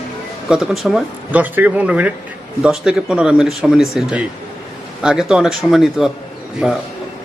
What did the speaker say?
কতক্ষণ সময়? 10 থেকে 15 মিনিট। 10 থেকে 15 মিনিট সময় নিচ্ছে এটা। জি। আগে তো অনেক সময় নিত বা।